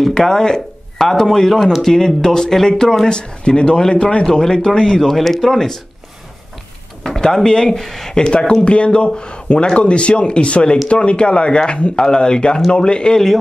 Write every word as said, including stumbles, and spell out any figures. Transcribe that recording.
Cada átomo de hidrógeno tiene dos electrones, tiene dos electrones, dos electrones y dos electrones. También está cumpliendo una condición isoelectrónica a la, gas, a la del gas noble helio.